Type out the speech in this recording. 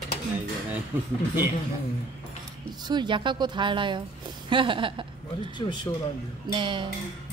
술 약하고 달라요. 맛있죠, 시원한 게. 네.